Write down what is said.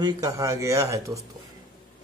भी कहा गया है दोस्तों।